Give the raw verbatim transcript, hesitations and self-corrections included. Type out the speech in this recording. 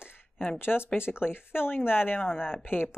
And I'm just basically filling that in on that paper.